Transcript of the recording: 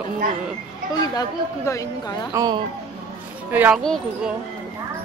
거기 야구 그거 있는 거야? 어. 야구 그거.